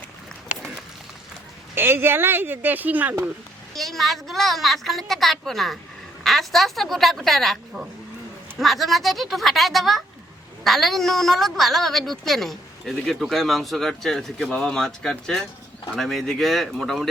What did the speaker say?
এই জেলা এই যে দেশি মাগুর, এই মাছগুলো মাঝখানেতে কাটবো না, আস্তে আস্তে গোটা গোটা রাখবো, মাঝে মাঝে একটু ফাটাই দেবো, তাহলে নুন হলুদ ভালোভাবে ঢুকবে না। এদিকে টুকাই মাংস কাটছে, এদিকে বাবা মাছ কাটছে, আর আমি এদিকে মোটামুটি।